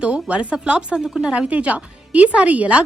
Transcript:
వరుస ఫ్లాప్స్ అందుకున్న రవితేజ ఈసారి ఎలా